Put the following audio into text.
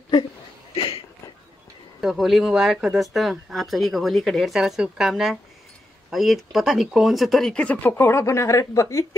तो होली मुबारक हो दोस्तों, आप सभी को होली का ढेर सारा शुभकामनाएं। और ये पता नहीं कौन से तरीके से पकौड़ा बना रहे हैं भाई।